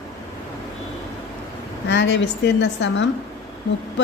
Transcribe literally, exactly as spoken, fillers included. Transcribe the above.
ആകെ വിസ്തീർണ സമം മുപ്പത്.